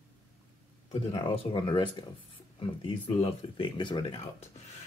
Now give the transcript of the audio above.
But then I also run the risk of one of these lovely things running out.